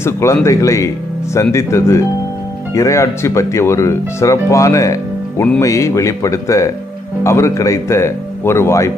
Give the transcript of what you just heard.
குழந்தைகளை சந்தித்தது இறையாட்சி பற்றிய ஒரு சிறப்பான உண்மையை வெளிப்படுத்த அவருக்கு கிடைத்த ஒரு வாய்ப்பு.